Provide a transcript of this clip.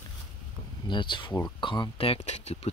That's for contact to put